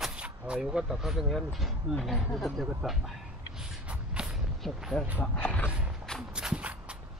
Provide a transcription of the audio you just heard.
ああ、よかった、風がやんできた。うん、よかったよかった。ちょっとやった。